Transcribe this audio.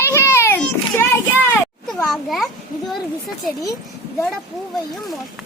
வாங்க, இது ஒரு விஷச்செடி. இதோட பூவையும்.